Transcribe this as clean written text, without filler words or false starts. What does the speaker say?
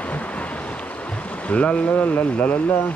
La la la la la la.